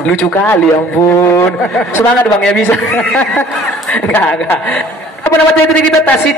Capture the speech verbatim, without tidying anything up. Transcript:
Lucu kali, ampun. Semangat Bang ya bisa. Enggak, enggak. Apa nama teater kita? Tasi.